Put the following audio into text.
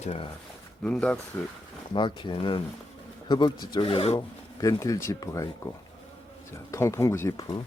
자, 룬닥스 마키에는 허벅지 쪽에도 벤틸 지퍼가 있고, 자, 통풍구 지퍼.